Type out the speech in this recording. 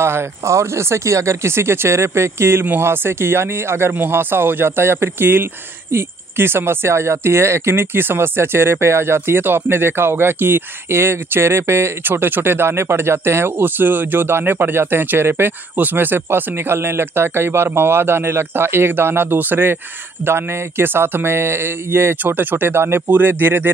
है। और जैसे कि अगर किसी के चेहरे पे कील मुहासे की, यानी अगर मुहासा हो जाता है या फिर कील की समस्या आ जाती है, एक्ने की समस्या चेहरे पे आ जाती है, तो आपने देखा होगा कि एक चेहरे पे छोटे छोटे दाने पड़ जाते हैं। उस जो दाने पड़ जाते हैं चेहरे पे, उसमें से पस निकलने लगता है, कई बार मवाद आने लगता है। एक दाना दूसरे दाने के साथ में ये छोटे छोटे दाने पूरे धीरे धीरे।